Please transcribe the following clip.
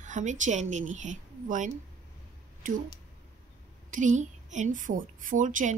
हमें चैन लेनी है। 1 2 3 and 4, 4 chain.